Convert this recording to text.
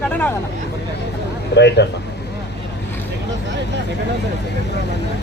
Right అన్న.